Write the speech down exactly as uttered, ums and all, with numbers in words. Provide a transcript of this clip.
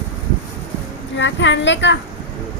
राख्या आणले का?